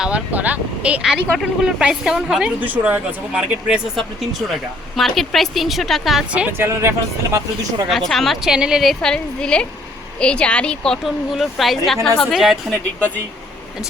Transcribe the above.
Hour করা। এই আরি কটনগুলোর প্রাইস কেমন হবে? মাত্র 200 টাকা গজ। মার্কেট প্রাইস আছে আপনি 300 টাকা। মার্কেট প্রাইস 300 টাকা আছে। আপনার চ্যানেল রেফারেন্স দিলে মাত্র 200 টাকা। আচ্ছা, আমার চ্যানেলে রেফারেন্স দিলে এই যে আরি কটনগুলোর প্রাইস রাখা হবে। জায়েদ খানের ডিগবাজি।